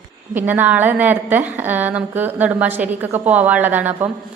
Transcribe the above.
പിന്നെ നാളെ നേരത്തെ നമുക്ക് നെടുമ്പാശ്ശേരിക്കൊക്കെ പോകാനുള്ളതാണ്. അപ്പം.